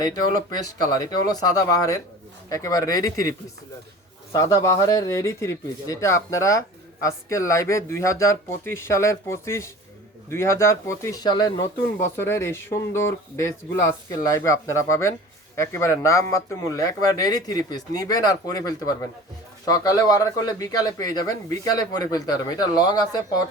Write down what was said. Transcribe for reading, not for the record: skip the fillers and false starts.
এটা হলো paste colour, এটা হলো সাদা বাহারের একেবারে ready three piece, সাদা বাহারের ready three piece, যেটা আপনারা আজকের লাইভে 2025 সালের নতুন বছরের এই সুন্দর ড্রেসগুলো আজকের লাইভে আপনারা পাবেন একেবারে নাম মাত্র মূল্যে, একেবারে ready three piece নিবেন আর পরে ফেলতে পারবেন। সকালে অর্ডার করলে বিকালে পেয়ে যাবেন, বিকালে পরে ফেলতে পারবেন। এটা লং আছে।